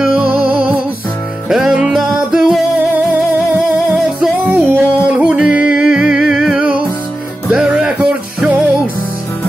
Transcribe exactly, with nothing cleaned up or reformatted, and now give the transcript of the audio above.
And not the ones, the one who kneels. The record shows.